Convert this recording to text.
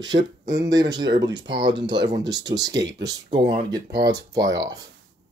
Ship, and they eventually are able to use pods until everyone just to escape. Just go on and get pods, fly off.